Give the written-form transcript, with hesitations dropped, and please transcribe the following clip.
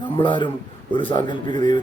നമ്മളാരും ഒരു സാങ്കല്പിക ദൈവ.